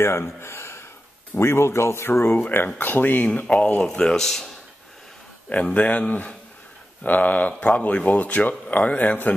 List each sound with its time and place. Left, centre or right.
0.0 s speech: left
2.5 s speech: left
3.3 s speech: left; by 4.5 s centre
5.5 s speech: left